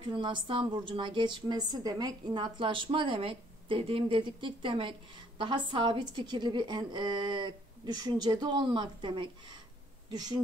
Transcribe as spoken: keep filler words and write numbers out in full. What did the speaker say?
Merkür'ün Aslan Burcu'na geçmesi demek, inatlaşma demek, dediğim dediklik demek, daha sabit fikirli bir e, düşüncede olmak demek. Düşünce